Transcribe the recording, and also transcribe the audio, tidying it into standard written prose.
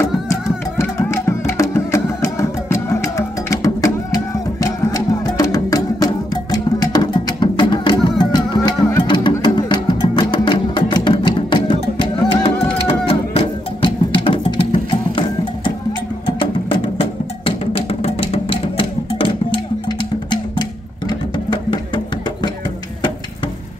(no speech)